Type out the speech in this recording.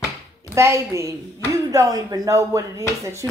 Baby, you don't even know what it is that you